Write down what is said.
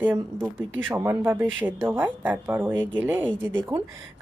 দু পিঠই সমানভাবে সেদ্ধ হয়। তারপর হয়ে গেলে এই যে দেখুন।